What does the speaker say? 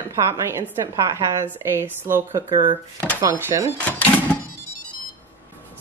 My Instant Pot has a slow cooker function.